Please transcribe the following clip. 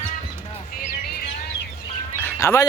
આ બાજુ.